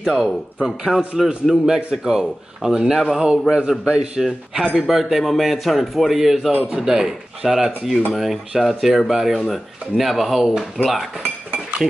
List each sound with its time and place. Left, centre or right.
0.0 s a man's voice: centre
4.7 s a man's voice: centre